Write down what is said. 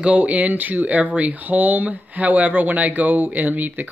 Go into every home. However, when I go and meet the